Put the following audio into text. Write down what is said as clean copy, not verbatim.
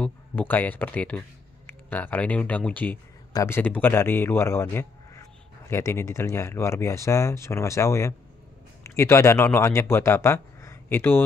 Buka ya seperti itu. Nah, kalau ini udah ngunci, nggak bisa dibuka dari luar kawan ya. Lihat ini detailnya, luar biasa, Mas ya. Itu ada no-noannya buat apa? Itu.